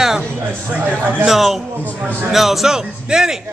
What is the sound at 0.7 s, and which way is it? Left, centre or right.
Speech, right.